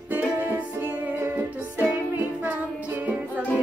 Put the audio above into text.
This year, to save me from tears, I'll give.